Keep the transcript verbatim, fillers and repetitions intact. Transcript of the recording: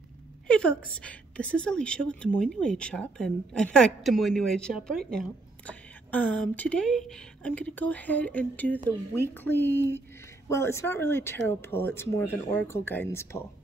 Hey folks, this is Alicia with Des Moines New Age Shop, and I'm at Des Moines New Age Shop right now. Um, today, I'm gonna go ahead and do the weekly, well, it's not really a tarot pull, it's more of an oracle guidance pull.